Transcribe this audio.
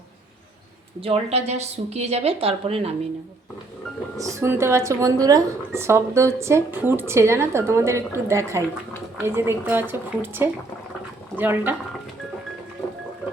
জলটা জাস্ট শুকিয়ে যাবে, তারপরে নামিয়ে নেব। শুনতে পাচ্ছ বন্ধুরা, শব্দ হচ্ছে, ফুটছে, জানো তো? তোমাদের একটু দেখাই। এই যে দেখতে পাচ্ছ ফুটছে জলটা।